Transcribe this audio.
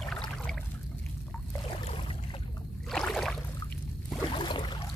(no speech)